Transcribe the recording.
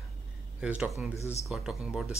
This is God talking about the